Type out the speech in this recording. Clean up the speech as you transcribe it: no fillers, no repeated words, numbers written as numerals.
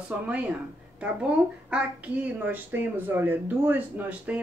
Amanhã, tá bom? Aqui nós temos, olha,